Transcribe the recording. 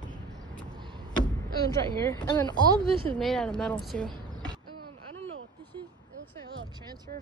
And it's right here. And then all of this is made out of metal too. And then I don't know what this is. It looks like a little transfer.